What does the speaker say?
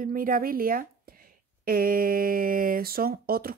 Mirabilia son otros